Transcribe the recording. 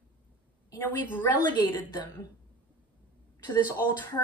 You know, we've relegated them to this alternative.